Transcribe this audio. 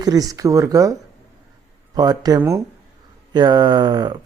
రెస్క్యూవర్గా part time.